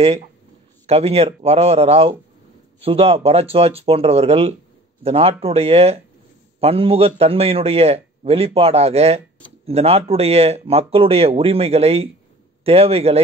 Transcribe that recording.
கவிஞர் வரவர ராவ், சுதா பரத்வாஜ் போன்றவர்கள் இந்த நாட்டுடைய பன்முகத்தன்மையினுடைய வெளிப்பாடாக இந்த நாட்டுடைய மக்களுடைய உரிமைகளை, தேவைகளை.